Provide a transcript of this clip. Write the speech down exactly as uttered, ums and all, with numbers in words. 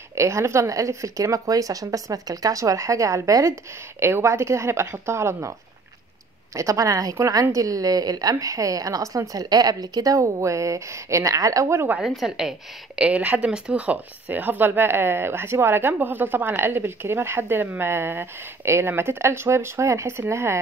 هنفضل نقلب في الكريمة كويس عشان بس ما تكلكعش ولا حاجة على البارد، وبعد كده هنبقى نحطها على النار. طبعا أنا هيكون عندي القمح أنا أصلا سلقاه قبل كده ونقعاه الأول وبعدين سلقاه لحد ما استوي خالص. هفضل بقى هسيبه على جنب، وهفضل طبعا اقلب الكريمة لحد لما لما تتقل شوية بشوية، نحس انها.